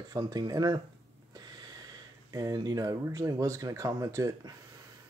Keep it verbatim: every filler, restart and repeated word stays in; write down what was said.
Fun thing to enter. And, you know, I originally was gonna comment it.